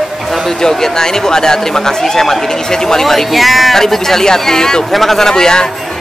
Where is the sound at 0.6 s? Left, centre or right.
Centre.